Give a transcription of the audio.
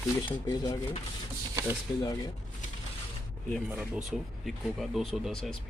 Application page आ गया, test page आ गया। ये हमारा 200 इको का 210 SP।